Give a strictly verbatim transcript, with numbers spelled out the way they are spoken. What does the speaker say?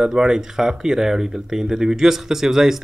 دا دواړه انتخاب کړئ، راوړئ دلته. یعنې د ویډیو څخه تاسو یو ځای.